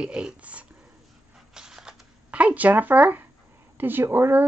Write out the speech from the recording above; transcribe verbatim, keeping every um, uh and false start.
Eights. Hi, Jennifer. Did you order?